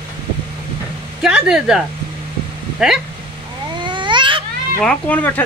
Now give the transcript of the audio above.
क्या दे जा है? वहाँ कौन बैठा?